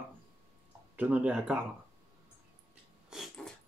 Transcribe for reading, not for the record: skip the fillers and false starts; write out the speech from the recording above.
只能这样干了。